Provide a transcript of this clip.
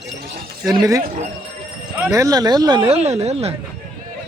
8. లేదులే లేదులే లేదులే లేదులే.